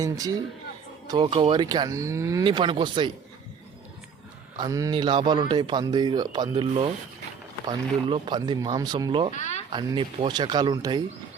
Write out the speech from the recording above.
నుంచి తోక వరకు అన్నీ పనికొస్తాయి. అన్ని లాభాలు ఉంటాయి పందుల్లో పంది మాంసంలో అన్ని పోషకాలు ఉంటాయి.